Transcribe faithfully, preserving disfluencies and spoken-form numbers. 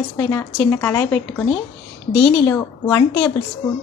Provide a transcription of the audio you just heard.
పైన చిన్న కళాయి పెట్టుకుని దీనిలో one table spoon.